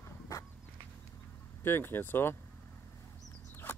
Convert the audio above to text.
Pięknie, co?